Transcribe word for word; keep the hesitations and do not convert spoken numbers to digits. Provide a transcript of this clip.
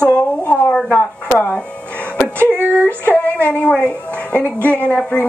So hard not to cry. But tears came anyway. And again, after he